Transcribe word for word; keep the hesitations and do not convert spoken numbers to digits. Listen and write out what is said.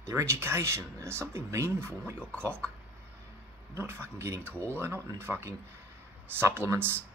Their education, something meaningful, not your cock. Not fucking getting taller, not in fucking supplements.